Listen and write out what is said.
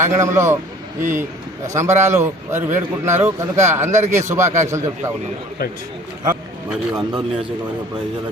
ప్రాంగణంలో ఈ సంబరాలు వారు వేడుకుంటున్నారు. కనుక అందరికీ శుభాకాంక్షలు తెలుపుతా ఉన్నాం. మరియు అందోల్ నియోజకవర్గ ప్రజలకు.